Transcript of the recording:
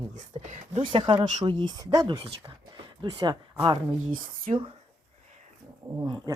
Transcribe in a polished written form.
Їсти. Дуся хорошо їсть, да, Дусечка? Дуся гарно їсть цю. Як